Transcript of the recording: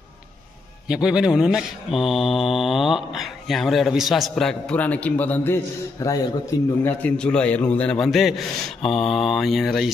यहाँ कोही पनि हुनुहुन्न। यहाँ हाम्रो एउटा विश्वास पुरानो किंवदन्ती राईहरूको तीन ढुङ्गा तीन चुलो हेर्नु हुँदैन भन्थे। यहाँनिर।